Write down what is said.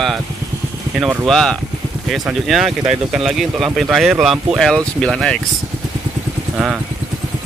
Ini nomor 2. Oke, selanjutnya kita hidupkan lagi untuk lampu yang terakhir, lampu L9X. Nah.